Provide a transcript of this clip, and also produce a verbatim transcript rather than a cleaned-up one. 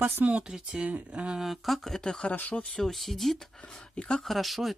посмотрите, как это хорошо все сидит и как хорошо